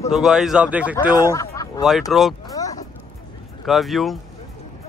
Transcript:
तो गाइस आप देख सकते हो वाइट रॉक का व्यू।